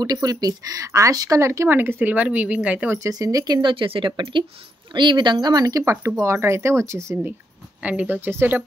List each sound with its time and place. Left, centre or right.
0.0 s speech: right; by 2.9 s centre
3.0 s speech: right
4.9 s speech: right
5.9 s speech: right
7.8 s speech: centre
8.2 s speech: right